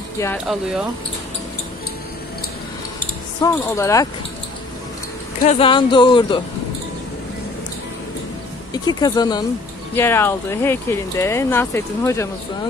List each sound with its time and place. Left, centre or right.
0.2 s speech: centre
3.3 s speech: centre
5.4 s speech: left
8.7 s speech: centre